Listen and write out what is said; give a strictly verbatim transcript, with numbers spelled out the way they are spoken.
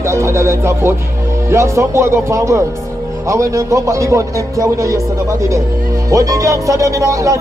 That tolerance a foot. You have some boy go for works. And when they come back, the gun empty, we don't hear nobody there. When the gangster them in Atlanta.